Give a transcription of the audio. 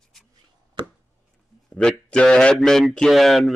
Victor Hedman canvas.